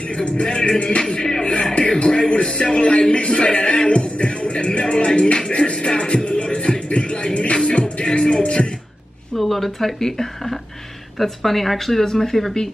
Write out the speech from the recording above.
Nigga better than me. Nigga gray with a shovel like me. Say that I walk down with that metal like me. Freestyle killer loaded type beat like me. Smoke gas, smoke tree. Little loaded type beat. That's funny. Actually, those are my favorite beats.